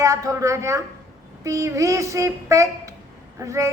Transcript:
होणाऱ्या PVC PET.